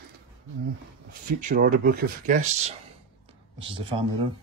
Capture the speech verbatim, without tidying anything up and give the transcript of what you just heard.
Uh, future order book of guests. This is the family room.